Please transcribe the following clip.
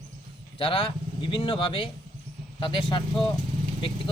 যারা বিভিন্নভাবে তাদের স্বার্থ ব্যক্তিগত।